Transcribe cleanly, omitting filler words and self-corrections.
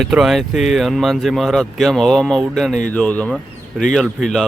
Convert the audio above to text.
મિત્રો, અહીંથી હનુમાનજી મહારાજ કેમ હવામાં ઉડે ને એ જોવો તમે, રિયલ ફીલ આવે.